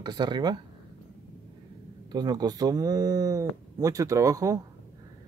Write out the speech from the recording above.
Que está arriba. Entonces me costó mucho trabajo.